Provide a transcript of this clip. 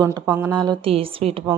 గుంట పొంగనాలు, స్వీట్.